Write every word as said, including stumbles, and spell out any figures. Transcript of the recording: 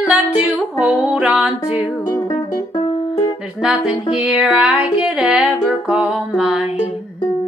Left to hold on to. There's nothing here I could ever call mine.